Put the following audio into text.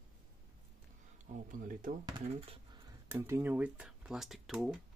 Open a little and continue with plastic tool.